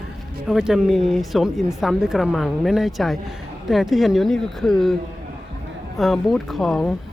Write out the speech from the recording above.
แล้วก็จะมีสวมอินซ้ำด้วยกระมังไม่แน่ใจ แต่ที่เห็นอยู่นี่ก็คือ บูธของ